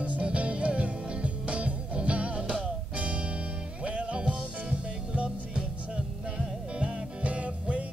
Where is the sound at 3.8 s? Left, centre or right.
Right.